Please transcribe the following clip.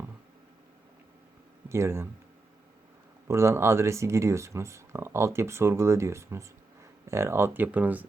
Girdim. Buradan adresi giriyorsunuz. Altyapı sorgula diyorsunuz. Eğer altyapınız